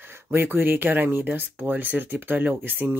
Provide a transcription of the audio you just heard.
Vaikui reikia ramybės, poilsio ir taip toliau. Jisai.